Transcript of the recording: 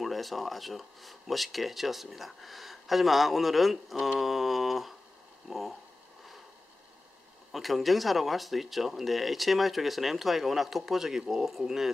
해서 아주 멋있게 지었습니다. 하지만 오늘은 뭐 경쟁사라고 할 수도 있죠. 근데 HMI 쪽에서는 M2i가 워낙 독보적이고 국내.